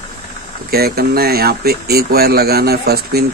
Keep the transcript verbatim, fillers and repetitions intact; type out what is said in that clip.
तो क्या करना है, यहाँ पे एक वायर लगाना है फर्स्ट पिन।